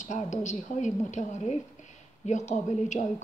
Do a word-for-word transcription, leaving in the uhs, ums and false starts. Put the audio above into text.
پردازی های متعارف یا قابل.